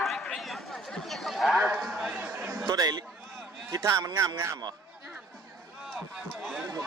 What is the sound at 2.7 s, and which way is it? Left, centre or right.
Speech, right.